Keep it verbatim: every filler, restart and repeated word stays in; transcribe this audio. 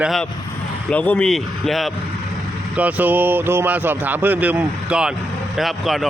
นะครับ เราก็มีนะครับ ก็โซโทรมาสอบถามเพิ่มเติมก่อนนะครับก่อนออก